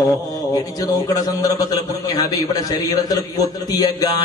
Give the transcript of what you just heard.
എണിച്ചു നോക്കണ സന്ദർഭത്തിൽ പുണ്യ ഹബീബിയുടെ ശരീരത്തിൽ കൊത്തിയ.